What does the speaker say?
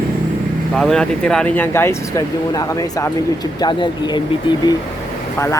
Bago natin tiranin yan guys, subscribe nyo muna kami sa aming YouTube channel, EMB TV.